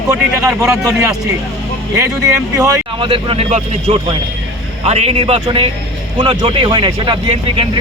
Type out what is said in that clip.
কোটি টাকার বরাদ্দ নিয়ে আসছি। এ যদি এমপি হয়, আমাদের কোনো নির্বাচনী জোট হয় না। আর এই নির্বাচনে কোনো জোটই হয় না, সেটা বিএনপি কেন্দ্রিক।